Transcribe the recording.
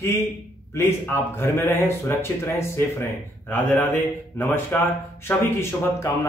कि प्लीज आप घर में रहें, सुरक्षित रहें, सेफ रहें। राधे राधे, नमस्कार, सभी की शुभ कामना।